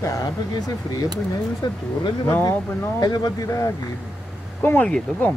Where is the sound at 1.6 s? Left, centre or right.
Left.